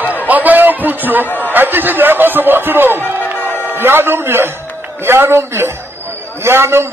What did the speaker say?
Ɔbɛyɛ mpuntuo. Ɛgye deɛ ɛkɔ support no. Yanom deɛ, yanom deɛ, yanom.